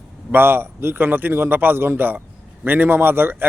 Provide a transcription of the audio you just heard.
বা 2 ঘন্টা, 3 ঘন্টা, 5 ঘন্টা, মিনিমাম আধা।